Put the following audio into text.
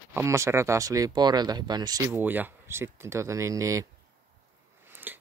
Hammasratas oli poorelta hypännyt sivuun ja sitten.